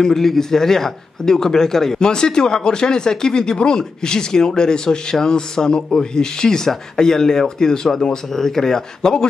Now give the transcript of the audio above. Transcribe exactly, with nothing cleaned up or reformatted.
Premier League isriixriixa haddii uu ka bixi karayo. Man City waxaa qorsheynaysaa Kevin De Bruyne heshiiskiina u dheerayso shan sano oo heshiisa ayaa leeyahay, waqtiyada soo aadan waa saxiixi karaya laba kun.